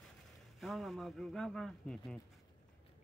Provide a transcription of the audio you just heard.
Estaba en la madrugada.